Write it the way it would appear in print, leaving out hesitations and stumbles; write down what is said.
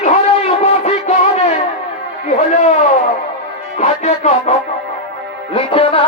ঘরে উপাসি করে কি হলো? খাটে কম লিখে না।